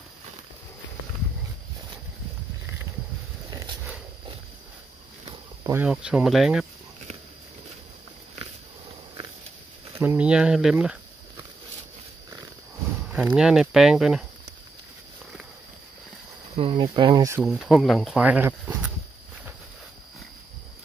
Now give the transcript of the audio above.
ปล่อยออกช่วงแมลงครับ มันมีหญ้าให้เล็มละ หันหญ้าในแปลงด้วยนะ ในแปลงนี่สูงท่วมหลังควายแล้วครับ